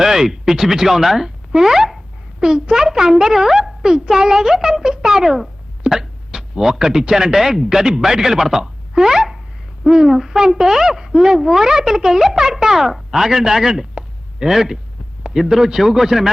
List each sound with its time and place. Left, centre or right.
0.0 s speech: centre